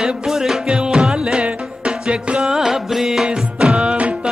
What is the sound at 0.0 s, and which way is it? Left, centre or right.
Music, centre.